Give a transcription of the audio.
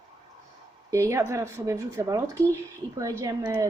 Ja zaraz sobie wrzucę balotki i pojedziemy.